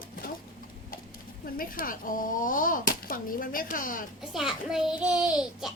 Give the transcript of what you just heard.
เอ้า มันไม่ขาด อ๋อ ฝั่งนี้มันไม่ขาด จะไม่ได้จะ